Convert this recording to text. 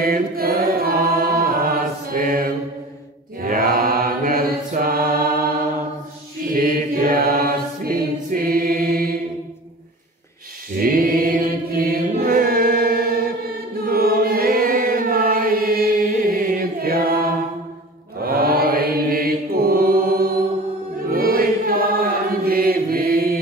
Că astfel te-a înălțat și te-a sfințit și închinându-ne înaintea tainicului pan divin.